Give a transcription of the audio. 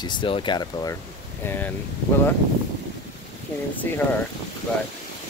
She's still a caterpillar. And Willa, can't even see her, but